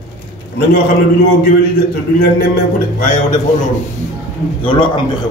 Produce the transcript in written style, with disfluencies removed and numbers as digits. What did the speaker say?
Am na ñoo xam ne du ñu woo géwél yi de te duñu leen nemmeeku de, waaye yow defoo loolu. Yow loo am joxe.